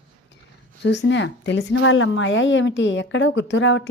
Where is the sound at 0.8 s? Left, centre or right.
Left.